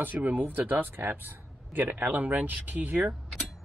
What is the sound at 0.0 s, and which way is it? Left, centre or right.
Speech, right.